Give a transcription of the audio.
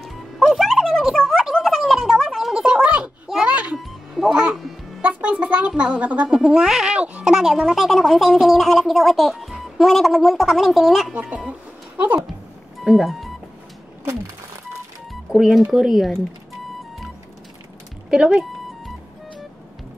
Unsa man ang imong gisuot? Imo pa sang ilang gawas ang imong gisuot. Yara. Buang. Plus points bas langit ba? Oh, gwapo gwapo. Nay, sabagay mamatay ka na kung unsa imong sinina ang last gisuot kay mo na pag magmulto ka mo na yung sinina. Ay, Anda. Korean, Korean. Tilaw eh.